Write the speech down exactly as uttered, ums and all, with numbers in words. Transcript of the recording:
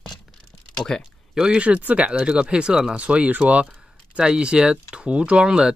OK，由于是自改的这个配色呢，所以说在一些涂装的。